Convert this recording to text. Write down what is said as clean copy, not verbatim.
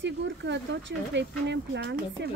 Sigur că tot ce îți vei pune în plan se va.